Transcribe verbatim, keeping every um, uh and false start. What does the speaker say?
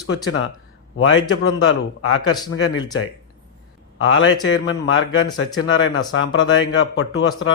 తీసుకొచ్చిన వాయిద్య బృందాలు ఆకర్షణగా నిలిచాయి. ఆలయ చైర్మన్ మార్గాని సత్యనారాయణ సాంప్రదాయంగా పట్టు వస్త్రాలు.